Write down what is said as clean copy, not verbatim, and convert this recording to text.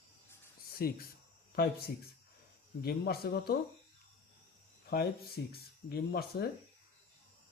6, 5 6। Game মারছে কত? 5 6 game মারছে।